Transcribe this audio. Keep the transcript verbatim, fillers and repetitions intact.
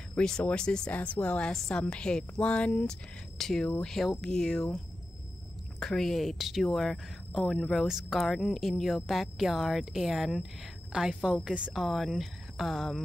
Resources as well as some paid ones to help you create your own rose garden in your backyard. And I focus on um,